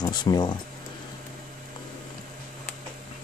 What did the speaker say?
Смело.